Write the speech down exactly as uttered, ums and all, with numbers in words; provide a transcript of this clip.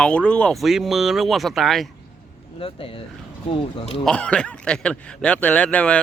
หรือว่าฝีมือหรือว่าสไตล์ แล้วแต่คู่ต่อสู้ อ๋อแล้วแต่แล้วแต่แล้วแต่